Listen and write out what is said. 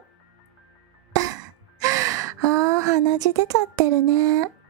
あー、鼻血出ちゃってるね。